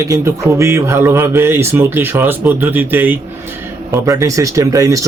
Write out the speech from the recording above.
কিন্তু খুবই ভালোভাবে স্মুথলি সহজ পদ্ধতিতেই অপারেটিং সিস্টেমটা ইনস্টল।